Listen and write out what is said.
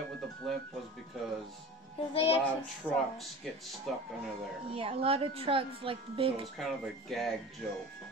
With the blimp was because a lot of trucks get stuck under there. Yeah, a lot of trucks, like big. So it's kind of a gag joke.